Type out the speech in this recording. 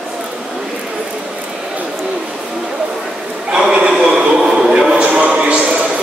Toque de Bordeaux é a última pista.